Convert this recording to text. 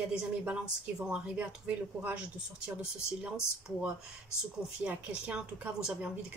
Y a des amis Balance qui vont arriver à trouver le courage de sortir de ce silence pour se confier à quelqu'un. En tout cas, vous avez envie de